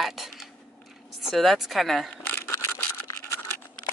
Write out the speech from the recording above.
So that's kind of